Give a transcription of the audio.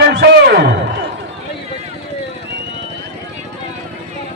Show.